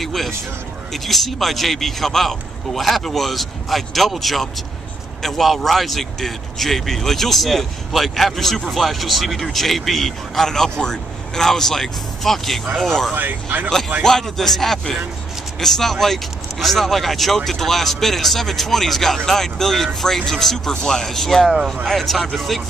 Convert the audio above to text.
Whiff, and you see my JB come out. But what happened was I double jumped, and while rising did JB. Like, you'll see it. Like, after Super Flash, you'll see me do JB on an upward. And I was like, fucking whore. Like, why did this happen? It's not like I choked at the last minute. 720's got 9 million frames of Super Flash. Like, I had time to think.